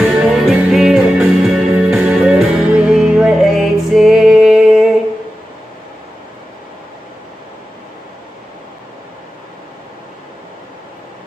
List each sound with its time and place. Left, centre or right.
0.2 s music: centre